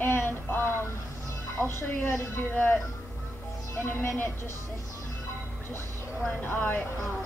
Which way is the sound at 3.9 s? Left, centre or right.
Left.